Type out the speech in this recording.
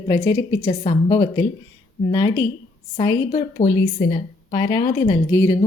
പ്രചരിപ്പിച്ച സംഭവത്തിൽ നടി സൈബർ പോലീസിന് പരാതി നൽകിയിരുന്നു.